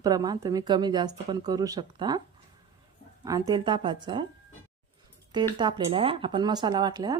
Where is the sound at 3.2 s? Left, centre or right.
Centre.